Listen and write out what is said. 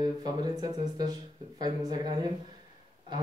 W Ameryce, co jest też fajnym zagraniem.